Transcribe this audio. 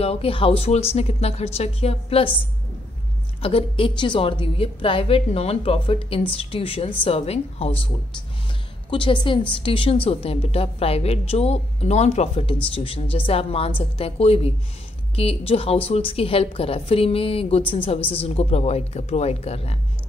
कि house holds ने कितना खर्चा किया, प्लस अगर एक चीज़ और दी हुई है, private non profit institution serving households. कुछ ऐसे इंस्टीट्यूशंस होते हैं बेटा प्राइवेट, जो non profit institution, जैसे आप मान सकते हैं कोई भी कि जो हाउस होल्ड्स की हेल्प कर रहा है, फ्री में goods and services उनको प्रोवाइड कर रहे हैं।